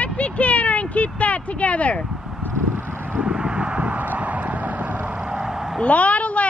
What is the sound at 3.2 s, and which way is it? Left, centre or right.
Vehicle, right.